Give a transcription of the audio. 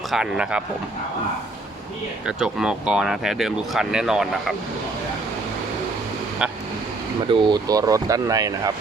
คันนะครับผม กระจกมอกนะแท้เดิมทุกคันแน่นอนนะครับ อ่ะ มาดูตัวรถด้านในนะครับ